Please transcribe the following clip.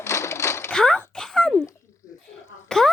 Kalkın.